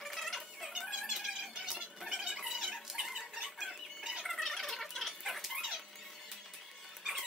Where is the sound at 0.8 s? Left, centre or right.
Centre.